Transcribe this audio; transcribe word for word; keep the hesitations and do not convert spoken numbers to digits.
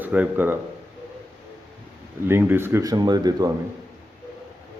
Subscribe करा. Link डिस्क्रिप्शनमध्ये देतो आम्ही.